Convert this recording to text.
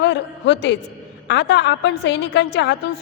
होतेच. आता आपण सैनिकांच्या हातून.